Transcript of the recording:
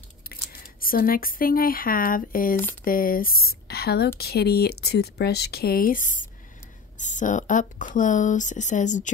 So next thing I have is this Hello Kitty toothbrush case. So up close, it says